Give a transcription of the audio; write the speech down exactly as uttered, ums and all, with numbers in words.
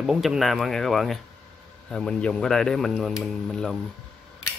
bốn chấm năm nha các bạn nha. À, mình dùng cái đây để mình mình mình mình làm.